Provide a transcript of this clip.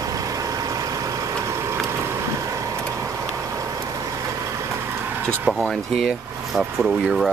Just behind here, I've put all your